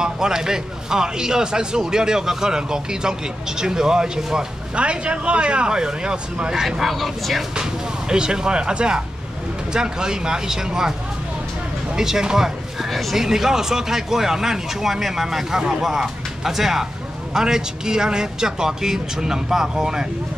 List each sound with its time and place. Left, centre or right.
0.0 s a man's voice: centre
4.7 s speech: right
6.8 s speech: centre
8.1 s a man's voice: centre